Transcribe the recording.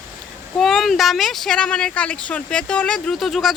কম দামে সেরা মানের কালেকশন পেতে হলে দ্রুত যোগাযোগ।